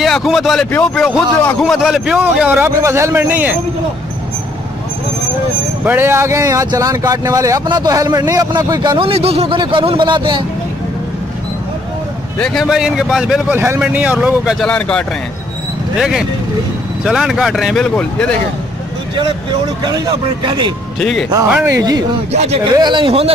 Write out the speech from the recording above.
ये हुकूमत वाले ਪਿਓ ਪਿਓ, खुद हुकूमत वाले ਪਿਓ हो गए और आपके पास हेलमेट नहीं है। बड़े आ गए हैं यहाँ चलान काटने वाले, अपना तो हेलमेट नहीं, अपना कोई कानून नहीं, दूसरों के लिए कानून बनाते हैं। देखें भाई, इनके पास बिल्कुल हेलमेट नहीं है और लोगों का चलान काट रहे हैं। देखें, चलान काट रहे हैं बिल्कुल, ये देखें। ठीक है, बन रही जी।